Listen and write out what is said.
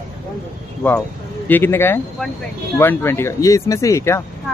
वाह, ये कितने का है? 120. 120 का. ये इसमें से ही है क्या?